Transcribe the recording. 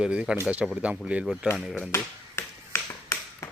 வருது. கடும் கஷ்டப்பட்டு தான் புள்ளிகள் வெட்டுறானு கிடந்து.